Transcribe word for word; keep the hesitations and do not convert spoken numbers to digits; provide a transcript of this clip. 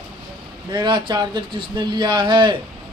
मेरा चार्जर किसने लिया है?